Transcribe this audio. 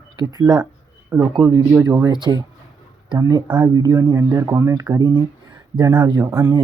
કેટલા લોકો વીડિયો જોવે છે, તમે આ વિડીયોની અંદર કોમેન્ટ કરીને જણાવજો. અને.